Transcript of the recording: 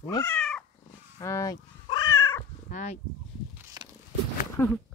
ね。はい。はい。